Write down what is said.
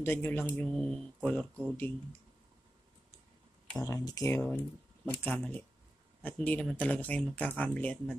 Sundan nyo lang yung color coding para hindi kayo magkamali. At hindi naman talaga kayo magkakamali at.